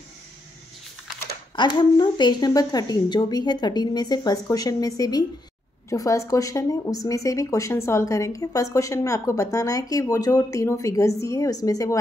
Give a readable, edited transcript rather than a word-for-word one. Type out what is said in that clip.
आज हम ना पेज नंबर 13 जो भी है, 13 में से फर्स्ट क्वेश्चन में से भी, जो फर्स्ट क्वेश्चन है उसमें से भी क्वेश्चन सॉल्व करेंगे। फर्स्ट क्वेश्चन में आपको बताना है कि वो जो तीनों फिगर्स दिए उसमें से वो।